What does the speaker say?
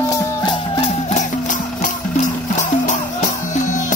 (no speech)